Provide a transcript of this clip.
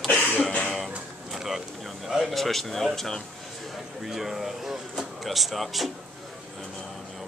Yeah, I thought, especially in the overtime, we got stops, and.